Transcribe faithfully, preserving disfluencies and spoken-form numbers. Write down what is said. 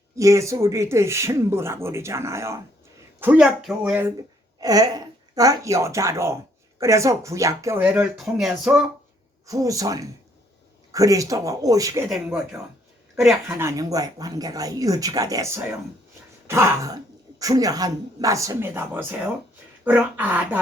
예수 그리스도의 신부라고 그러잖아요. 구약교회가 여자로, 그래서 구약교회를 통해서 후손 그리스도가 오시게 된 거죠. 그래 하나님과의 관계가 유지가 됐어요. 자, 중요한 말씀이다 보세요. 그럼 아담.